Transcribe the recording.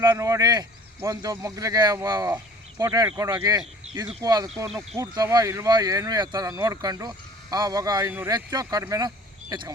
ನೋಡಿ ಒಂದು ಮಗ್ಳಿಗೆ ಫೋಟೋ ಹಿಡ್ಕೊಂಡೋಗಿ ಇದಕ್ಕೂ ಅದಕ್ಕೂ ಕೂಡ್ತಾವ ಇಲ್ವಾ ಏನು ಎತ್ತನ ನೋಡ್ಕೊಂಡು ಆವಾಗ 500 ಹೆಚ್ಚು ಕಡಿಮೆನೋ ಎತ್ಕೊಂಡ್.